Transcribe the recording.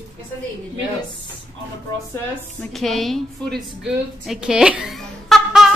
Meat is on the process. Okay. Food is good. Okay.